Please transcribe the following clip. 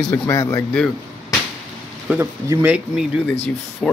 McMad, like, dude, you make me do this. You force.